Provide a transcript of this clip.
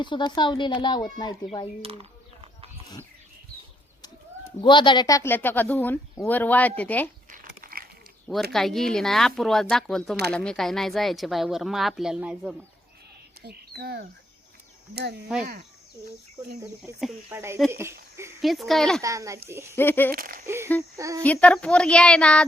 सुद्धा सावलीला लावत नाही ती बाई. गोदाड्या टाकल्या त्या का धुवून वर वाळते ते. वर काय गेली नाही. अपूर्वाच दाखवल तुम्हाला. मी काय नाही जायचे बाई वर, मग आपल्याला नाही जमत. एक, दोन. होय. कुठतरी पिचकून पडायचे. पिचकायला. तानाची. ही तर पोरगी आहे ना.